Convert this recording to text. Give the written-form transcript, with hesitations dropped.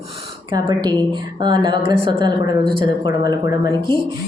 కాబట్టి నవగ్రహ స్తోత్రాలు కూడా రోజు చదువుకోవడం వల్ల కూడా మనకి.